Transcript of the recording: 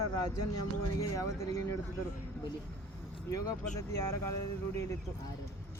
ರಾಜನ್ ಎಂಬುವನಿಗೆ ಯಾವ ತೆರಿಗೆ ನೀಡುತ್ತಿದ್ದರು? ಬಲಿ. ಯೋಗ ಪದ್ಧತಿ ಯಾರ ಕಾಲದಲ್ಲಿ ರೂಢಿಯಲ್ಲಿತ್ತು? ಆರ್ಯರು.